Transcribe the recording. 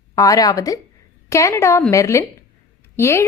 ஆறாவது Canada Merlin 7.